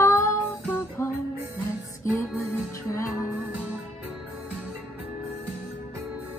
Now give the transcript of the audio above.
Apart, let's give it a try.